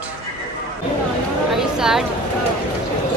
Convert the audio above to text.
Are you sad?